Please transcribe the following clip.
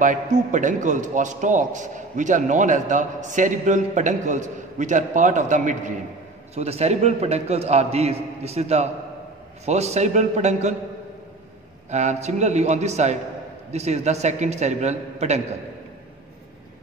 By two peduncles or stalks, which are known as the cerebral peduncles, which are part of the midbrain. So the cerebral peduncles are these. This is the first cerebral peduncle, and similarly on this side, this is the second cerebral peduncle.